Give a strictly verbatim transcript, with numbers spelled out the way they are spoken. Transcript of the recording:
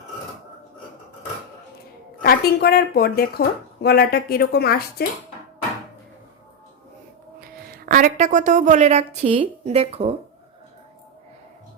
Cutting করার পর দেখো গলাটা কীরকম আসছে। আরেকটা কথাও বলে রাখছি, দেখো।